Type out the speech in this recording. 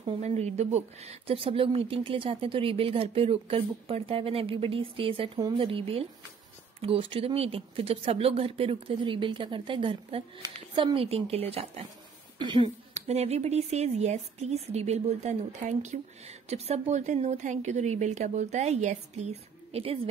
Home and read the book. जब सब लोग मीटिंग के लिए जाते हैं तो रीबेल घर पे रुक कर बुक पढ़ता है। When everybody stays at home, the rebel goes to the meeting. फिर जब सब लोग घर पे रुकते हैं तो रीबेल क्या करता है? घर पर सब मीटिंग के लिए जाता है। When everybody says yes please, rebel बोलता है no thank you. जब सब बोलते हैं no thank you तो रीबेल क्या बोलता है? Yes please. It is.